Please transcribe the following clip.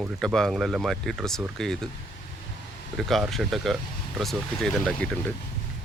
മൂടിട്ട ഭാഗങ്ങളെല്ലാം മാറ്റി dress work ചെയ്ത് ഒരു കാർ ഷെഡൊക്കെ ഡ്രസ്സ് വർക്ക് ചെയ്തുണ്ടാക്കിയിട്ടുണ്ട്.